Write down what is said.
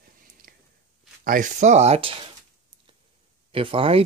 I thought if I